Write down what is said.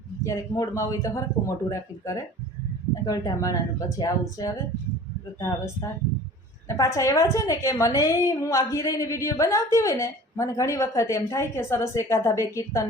ક્યારેક મૂડમાં હોય તો હરખું મોઢું રાખીને કરે. ગલઢા માણાનું પછી આવું છે હવે વૃદ્ધાવસ્થા. ને પાછા એવા છે ને કે મને હું આઘી રહીને વિડીયો બનાવતી હોય ને, મને ઘણી વખત એમ થાય કે સરસ એકાદા બે કીર્તન.